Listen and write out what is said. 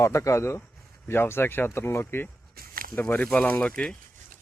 తోట కాదు, వ్యవసాయ క్షేత్రంలోకి, అంటే వరి పొలంలోకి.